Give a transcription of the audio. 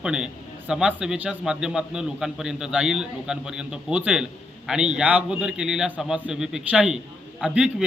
पणे समाजसेवेच्याच माध्यमातून लोकांपर्यंत जाईल, लोकांपर्यंत पोहोचेल आणि या अगोदर केलेल्या समाजसेवेपेक्षाही अधिक.